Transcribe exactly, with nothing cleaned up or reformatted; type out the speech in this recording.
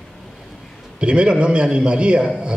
Primero, no me animaría a